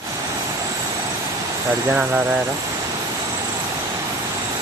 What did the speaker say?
रड्ड ಜನ ಆಯೆರ್.